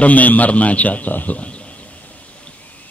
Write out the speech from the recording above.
में मरना चाहता हूँ।